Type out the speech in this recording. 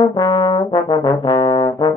(no speech)